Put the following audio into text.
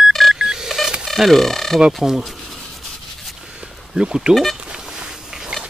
Alors, on va prendre le couteau.